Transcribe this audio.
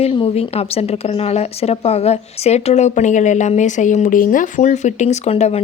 Wheel moving option இருக்கிறனால சிறப்பாக சேற்றுழவு பணிகள் எல்லாமே செய்ய முடியுங்க. ஃபுல் ஃபிட்டிங்ஸ் கொண்ட வண்டி.